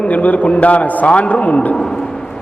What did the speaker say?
என்பதற்குண்டான சான்றும் உண்டு.